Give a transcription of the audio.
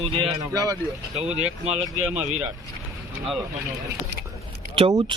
જવા દ્યો. 14 1માં લખજે, એમાં વિરાટ. હાલો. 14.